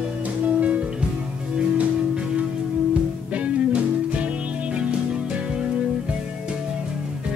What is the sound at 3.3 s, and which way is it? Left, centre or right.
Music, right.